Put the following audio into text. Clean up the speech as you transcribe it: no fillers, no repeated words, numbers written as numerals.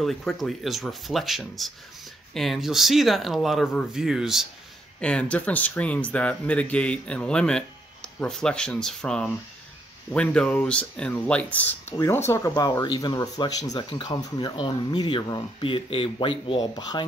Really quickly is reflections. And you'll see that in a lot of reviews and different screens that mitigate and limit reflections from windows and lights. What we don't talk about are even the reflections that can come from your own media room, be it a white wall behind